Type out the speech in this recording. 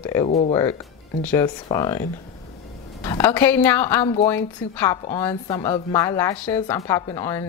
It will work just fine. Okay, now I'm going to pop on some of my lashes. I'm popping on